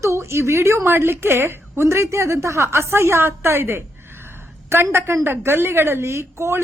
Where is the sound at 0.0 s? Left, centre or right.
Right.